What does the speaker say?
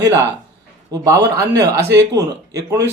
महिला व 52 अन्य असे एकूण 19.